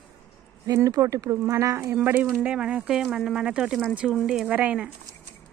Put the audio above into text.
వెన్నుపోటు ఇప్పుడు మన వెంబడి ఉండే మనకే మనతోటి మంచిగా ఉండి ఎవరైనా.